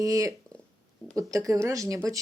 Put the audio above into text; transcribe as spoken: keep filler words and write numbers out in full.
І от таке враження, бачите,